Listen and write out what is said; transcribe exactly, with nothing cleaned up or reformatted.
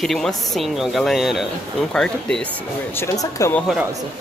Queria uma assim, ó, galera. Um quarto desse, na verdade. Tirando essa cama horrorosa.